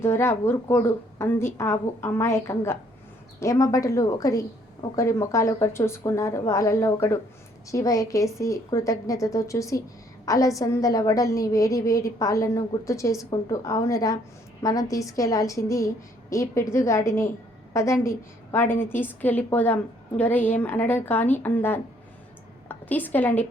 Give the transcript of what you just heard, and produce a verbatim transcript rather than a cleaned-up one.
దొర ఊరుకోడు అంది ఆవు అమాయకంగా. యమభటులు ఒకరి ఒకరి ముఖాలొకరు చూసుకున్నారు. వాళ్ళలో ఒకడు శివయ్యకేసి కృతజ్ఞతతో చూసి, అలసందల వడల్ని, వేడి వేడి పాలను గుర్తు చేసుకుంటూ అవునురా, మనం తీసుకెళ్ళాల్సింది ఈ పిడుదుగాడినే. పదండి, వాడిని తీసుకెళ్ళిపోదాం. దొర ఏం అనడు కాని అందా. తీసుకెళ్ళండి.